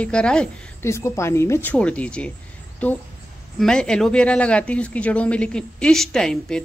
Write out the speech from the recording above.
लेकर आए तो इसको पानी में छोड़ दीजिए। तो मैं एलोवेरा लगाती हूँ इसकी जड़ों में, लेकिन इस टाइम पे।